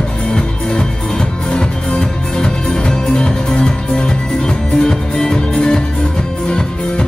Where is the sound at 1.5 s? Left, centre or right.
Left.